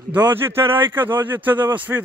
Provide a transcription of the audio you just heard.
Dođite, Rajka, dođite da vas vidim.